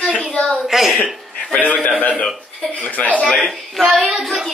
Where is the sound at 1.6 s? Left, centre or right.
Left.